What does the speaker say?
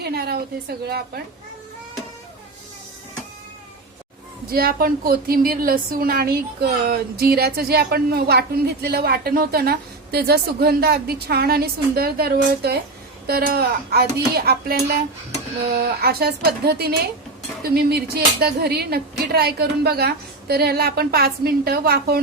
घेणार आहोत हे सगळं आपण. जे आपण कोथिंबीर, लसूण आणि जिऱ्याचं जे आपण वाटून घेतलेलं वाटण होतं ना, त्याचा सुगंध अगदी छान आणि सुंदर दरवळतोय. तर आधी आपल्याला अशाच पद्धतीने तुम्ही मिरची एकदा घरी नक्की ट्राय करून बघा. तर ह्याला आपण 5 मिनिटं वाफवून.